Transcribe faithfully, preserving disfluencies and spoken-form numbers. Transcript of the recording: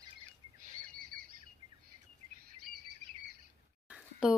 तो।